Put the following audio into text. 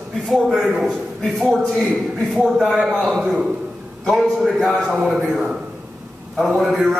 Before bagels, before tea, before Diet Mountain Dew. Those are the guys I want to be around. I don't want to be around.